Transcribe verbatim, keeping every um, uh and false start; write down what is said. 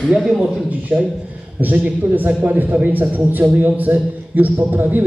Ja wiem o tym dzisiaj, że niektóre zakłady w Pabianicach funkcjonujące już poprawiły.